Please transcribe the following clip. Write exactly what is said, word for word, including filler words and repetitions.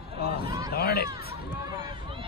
Oh, darn it.